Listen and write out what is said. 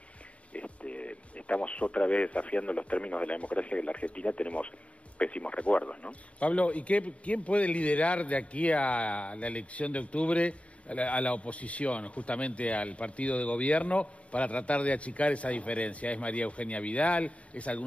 Estamos otra vez desafiando los términos de la democracia que en la Argentina tenemos pésimos recuerdos, ¿no? Pablo, ¿y quién puede liderar de aquí a la elección de octubre a la oposición, justamente al partido de gobierno, para tratar de achicar esa diferencia? ¿Es María Eugenia Vidal? ¿Es algún